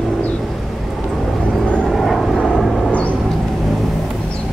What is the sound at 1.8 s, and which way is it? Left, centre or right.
Vehicle, centre.